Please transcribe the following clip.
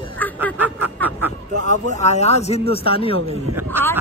तो अब आयाज हिंदुस्तानी हो गई है।